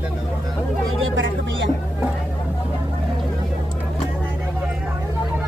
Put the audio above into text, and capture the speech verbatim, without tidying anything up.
Daidai baraka bayya.